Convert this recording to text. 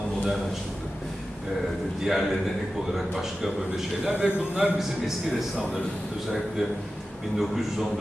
Modern açıldı. Diğerlerine ek olarak başka böyle şeyler ve bunlar bizim eski ressamların özellikle 1914.